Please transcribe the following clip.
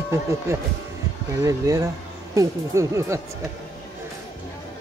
यहाँले लिएर घुम्नुपर्छ।